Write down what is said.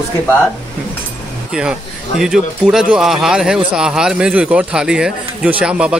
उसके बाद कि हाँ, ये जो पूरा जो आहार है उस आहार में जो एक और थाली है जो श्याम बाबा।